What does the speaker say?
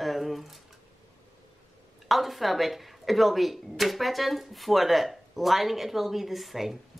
outer fabric, it will be this pattern. For the lining, it will be the same.